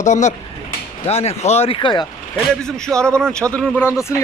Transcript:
Adamlar yani harika ya. Hele bizim şu arabanın çadırının brandasını.